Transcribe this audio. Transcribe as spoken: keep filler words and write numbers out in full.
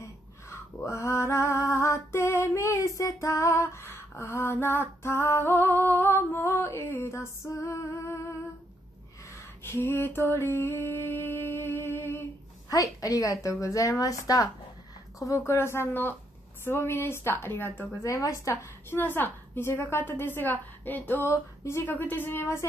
笑ってみせたあなたを思い出す一人。はい、ありがとうございました。小袋さんのつぼみでした。ありがとうございました。しのさん、短かったですが、えっと、短くてすみません。